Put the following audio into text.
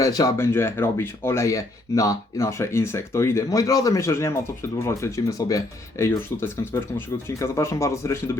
Trzeba będzie robić oleje na nasze insektoidy. Moi drodzy, myślę, że nie ma co przedłużać, lecimy sobie już tutaj z końcóweczką naszego odcinka. Zapraszam bardzo serdecznie do